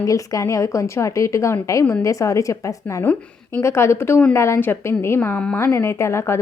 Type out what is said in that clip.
Angles కానీ అవి కొంచెం అటు ఇటుగా ఉంటాయి, ముందే సారీ చెప్పేస్తున్నాను. ఇంకా కదుపుతూ ఉండాలని చెప్పింది మా అమ్మ. నేనైతే అలా.